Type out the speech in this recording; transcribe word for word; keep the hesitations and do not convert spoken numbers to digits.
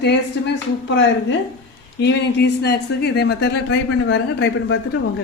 டேஸ்ட்டுமே சூப்பராக இருக்குது. Evening tea ஸ்நாக்ஸுக்கு இதே மெத்தடில் ட்ரை பண்ணி பாருங்கள். ட்ரை பண்ணி பார்த்துட்டு உங்கள்